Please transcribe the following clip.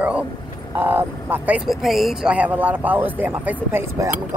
My Facebook page, I have a lot of followers there on my Facebook page, but I'm going to go.